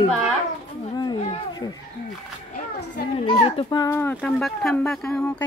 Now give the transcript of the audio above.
Ay, sure. Ayan, nandito pa, oh, tambak-tambak ang hukay.